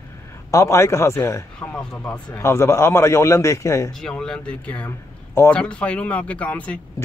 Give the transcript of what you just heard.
आप आए कहाँ से आए? हम हाफिज़ाबाद से आए। हाफिज़ाबाद। आप हमारा ये ऑनलाइन देख के आए हैं? जी, ऑनलाइन देख के आए हम। और सेटिस्फाइड हूँ मैं आपके काम से।